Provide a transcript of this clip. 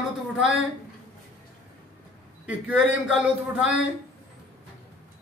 लुत्फ उठाएं, एक्वेरियम का लुत्फ उठाएं।